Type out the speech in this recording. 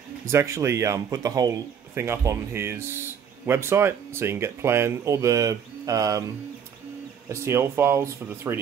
He's actually put the whole thing up on his website, so you can get all the STL files for the 3D